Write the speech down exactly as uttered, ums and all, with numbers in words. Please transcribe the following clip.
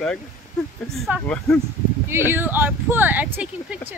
Tak? Suck. You, you are poor at taking pictures.